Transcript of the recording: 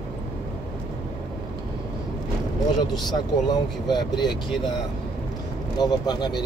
Loja do Sacolão que vai abrir aqui na Nova Parnamirim.